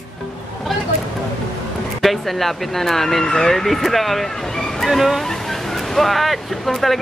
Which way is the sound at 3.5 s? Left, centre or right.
Centre.